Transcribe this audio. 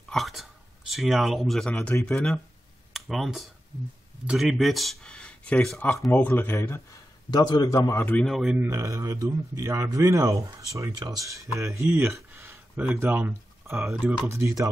8 signalen omzetten naar 3 pinnen. Want 3 bits geeft 8 mogelijkheden. Dat wil ik dan mijn Arduino in doen. Die Arduino, zo eentje als hier, wil ik dan, die wil ik op de digitale.